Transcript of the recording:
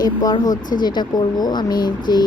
এরপর হচ্ছে যেটা করব, আমি যেই